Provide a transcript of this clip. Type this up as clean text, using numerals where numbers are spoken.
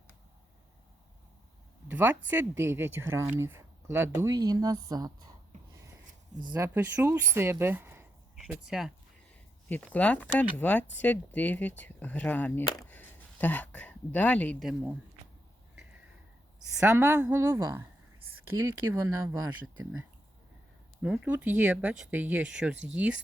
29 грамів. Кладу її назад. Запишу у себе, що ця підкладка 29 грамів. Так, далі йдемо. Сама голова, скільки вона важитиме? Ну, тут є, бачите, є що з'їсти.